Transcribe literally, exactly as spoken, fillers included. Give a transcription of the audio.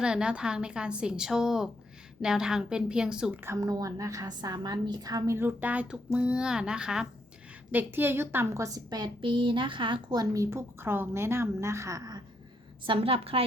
นอแนวทางในการเสี่ยงโชค แนวทางเป็นเพียงสูตรคำนวณนะคะ สามารถมีค่ามีหลุดได้ทุกเมื่อนะคะ เด็กที่อายุต่ำกว่า สิบแปด ปีนะคะ ควรมีผู้ปกครองแนะนำนะคะ สำหรับใคร